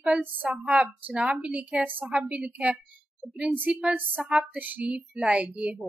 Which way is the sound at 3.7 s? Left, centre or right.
Centre.